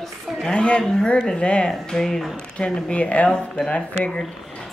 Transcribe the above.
I hadn't heard of that, pretend to be an elf, but I figured.